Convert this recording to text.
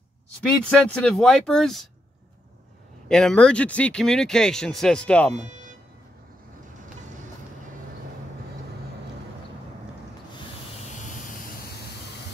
Speed-sensitive wipers, and emergency communication system.